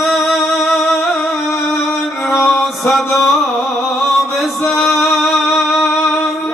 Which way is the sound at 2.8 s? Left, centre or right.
Left.